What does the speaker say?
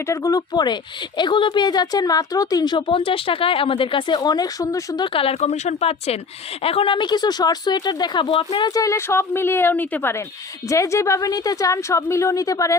সোয়েটারগুলো পরে। এগুলো পেয়ে যাচ্ছেন মাত্র 350 টাকায়। আমাদের কাছে অনেক সুন্দর সুন্দর কালার কম্বিনেশন পাচ্ছেন। এখন আমি কিছু শর্ট সোয়েটার দেখাবো, আপনারা চাইলে সব মিলিয়েও নিতে পারেন, যে যেভাবে নিতে চান সব মিলিয়েও নিতে পারেন।